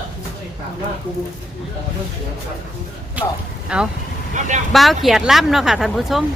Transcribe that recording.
เอา บ่าวเขียดล่ำเนาะค่ะท่านผู้ชม